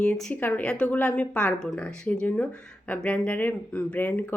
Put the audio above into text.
নিয়েছি, কারণ এতগুলো আমি পারবো না, সেই জন্য ব্লেন্ডারে ব্লেন্ড।